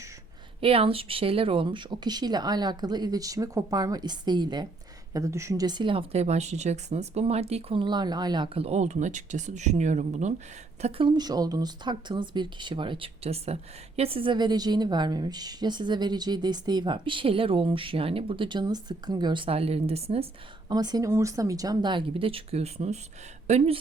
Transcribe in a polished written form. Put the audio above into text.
Ya yanlış bir şeyler olmuş. O kişiyle alakalı iletişimi koparma isteğiyle ya da düşüncesiyle haftaya başlayacaksınız. Bu maddi konularla alakalı olduğunu açıkçası düşünüyorum bunun. Takılmış olduğunuz, taktığınız bir kişi var açıkçası. Ya size vereceğini vermemiş, ya size vereceği desteği var. Bir şeyler olmuş yani. Burada canınız sıkkın görsellerindesiniz. Ama seni umursamayacağım der gibi de çıkıyorsunuz. Önünüze